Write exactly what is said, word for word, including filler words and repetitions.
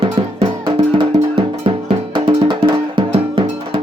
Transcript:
(no speech)